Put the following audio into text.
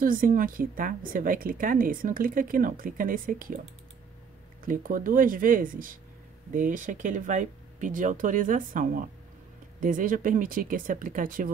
Azulzinho aqui, tá? Você vai clicar nesse, não clica aqui não, clica nesse aqui, ó. Clicou duas vezes, deixa que ele vai pedir autorização, ó. Deseja permitir que esse aplicativo